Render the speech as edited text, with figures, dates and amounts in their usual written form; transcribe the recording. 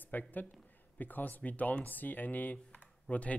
Expected, because we don't see any rotating.